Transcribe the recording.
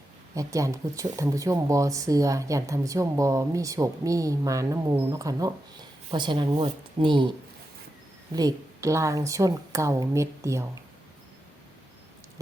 แอดย่านท่านผู้ชมบ่เชื่อ ย่านท่านผู้ชมบ่มีโชคมีหมานนำหมู่เนาะค่ะเนาะ เพราะฉะนั้นงวดนี้เลขล่างชน 9 เม็ดเดียว